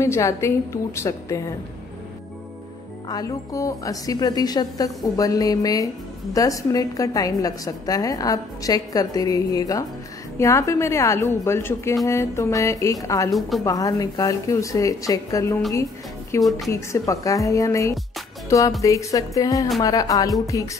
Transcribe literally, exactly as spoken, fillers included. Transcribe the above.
में जाते ही टूट सकते हैं। आलू को अस्सी प्रतिशत तक उबलने में दस मिनट का टाइम लग सकता है, आप चेक करते रहिएगा। यहाँ पे मेरे आलू उबल चुके हैं, तो मैं एक आलू को बाहर निकाल के उसे चेक कर लूँगी कि वो ठीक से पका है या नहीं। तो आप देख सकते हैं हमारा आलू ठीक से।